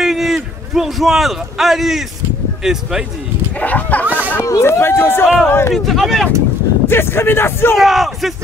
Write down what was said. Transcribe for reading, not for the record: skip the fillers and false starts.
Réunis pour joindre Alice et Spidey. C'est Spidey aussi. Oh putain, oh merde. Discrimination. C'est